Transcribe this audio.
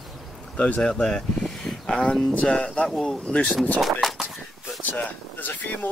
Those out there, and that will loosen the top bit, but there's a few more.